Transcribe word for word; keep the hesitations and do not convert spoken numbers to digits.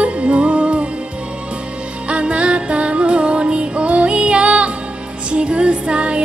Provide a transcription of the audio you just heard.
のあなたの匂いや仕草。